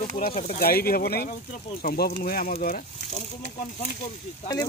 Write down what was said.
ପୁରା ସେପଟେ ଯାଇ ବି ହେବ ନାହିଁ, ସମ୍ଭବ ନୁହେଁ ଆମ ଦ୍ୱାରା। ତମକୁ ମୁଁ କନଫର୍ମ କରୁଛି।